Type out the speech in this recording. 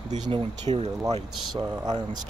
These new interior lights. I